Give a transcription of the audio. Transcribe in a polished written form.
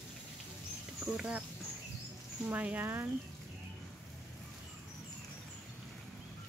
Dikurap lumayan.